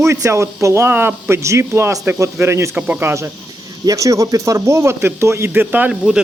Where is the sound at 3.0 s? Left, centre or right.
Right.